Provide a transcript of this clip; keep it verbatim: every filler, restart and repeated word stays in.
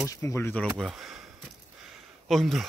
오십 분 걸리더라고요. 어, 힘들어.